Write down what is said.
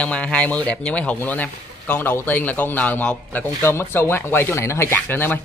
Yamaha 20 đẹp như mấy hùng luôn em. Con đầu tiên là con N1, là con cơm Mitsu á, em quay chỗ này nó hơi chặt rồi anh em ơi.